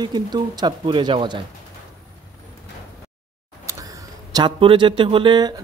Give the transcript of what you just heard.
কিন্তু চাঁদপুরে যাওয়া যায়। চাঁদপুরে যেতে হলে